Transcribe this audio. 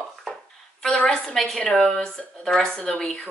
For the rest of my kiddos, the rest of the week who